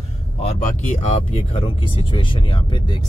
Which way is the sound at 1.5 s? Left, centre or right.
Left.